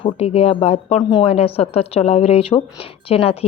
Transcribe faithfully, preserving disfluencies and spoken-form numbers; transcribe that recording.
ફૂટી ગયા બાદ પણ હું એને સતત ચલાવી રહી છું, જેનાથી.